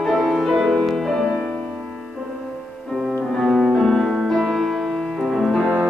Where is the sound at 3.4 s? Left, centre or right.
Centre.